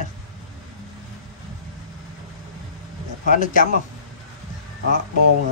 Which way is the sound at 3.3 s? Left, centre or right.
Left.